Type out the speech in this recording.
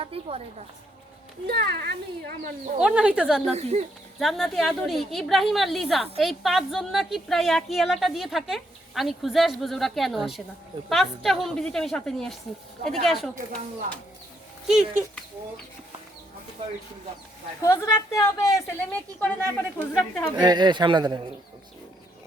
পরে না। না, আমি আমার ওর নামই তো জান্নাতি। জান্নাতি, আদুরি, ইব্রাহিম আর লিজা, এই পাঁচজন নাকি প্রায় একই এলাকা দিয়ে থাকে। আমি খুঁজে আসবো যে ওরা কেন আসে না। পাঁচটা হোম ভিজিট আমি সাথে নিয়ে আসছি। এদিকে আসো। কি কি খোঁজ রাখতে হবে, ছেলে মেয়ে কি করে না করে খোঁজ রাখতে হবে। এই সামনে দাঁড়ান।